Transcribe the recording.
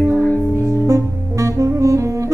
(no speech)